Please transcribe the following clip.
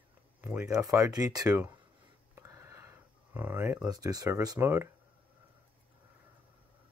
We got 5G2. All right, let's do service mode.